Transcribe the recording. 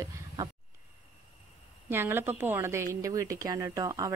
ഞങ്ങളിപ്പോൾ പോണത് എന്റെ വീട്ടിലേക്കാണ് കേട്ടോ. അവിടെ.